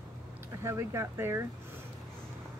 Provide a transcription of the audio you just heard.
How we got there.